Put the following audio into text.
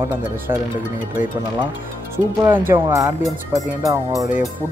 அந்த ரெஸ்டாரண்ட்டுக்கு நீங்கள் ட்ரை பண்ணலாம். சூப்பராக இருந்துச்சு. அவங்க ஆம்பியன்ஸ் பார்த்தீங்கன்னா அவங்களுடைய ஃபுட்.